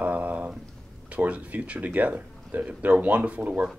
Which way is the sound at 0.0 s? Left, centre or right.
Right.